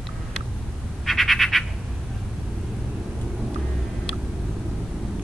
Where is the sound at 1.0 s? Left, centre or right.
Centre.